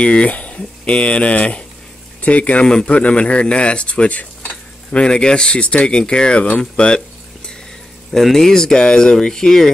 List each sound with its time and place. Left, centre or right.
0.0 s speech: centre
8.1 s speech: centre